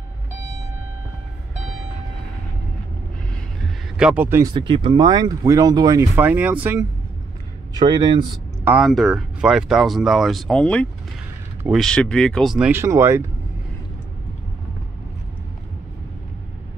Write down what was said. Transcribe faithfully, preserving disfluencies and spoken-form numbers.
Couple things to keep in mind. We don't do any financing. Trade-ins under five thousand dollars only. We ship vehicles nationwide.